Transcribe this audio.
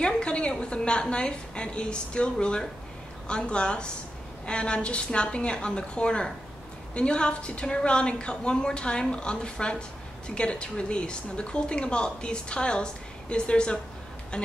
Here I'm cutting it with a mat knife and a steel ruler on glass, and I'm just snapping it on the corner. Then you'll have to turn it around and cut one more time on the front to get it to release. Now the cool thing about these tiles is there's an